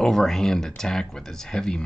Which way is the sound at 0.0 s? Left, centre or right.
Centre.